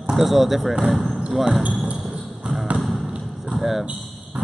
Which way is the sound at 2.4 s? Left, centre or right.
Centre.